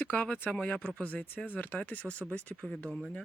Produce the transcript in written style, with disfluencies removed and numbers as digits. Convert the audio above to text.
Цікава ця моя пропозиція, звертайтесь в особисті повідомлення.